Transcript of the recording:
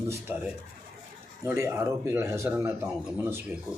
ಬಂಧಿಸ್ತಾರೆ. ನೋಡಿ, ಆರೋಪಿಗಳ ಹೆಸರನ್ನು ತಾವು ಗಮನಿಸಬೇಕು.